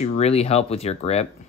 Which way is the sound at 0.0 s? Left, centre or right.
Left.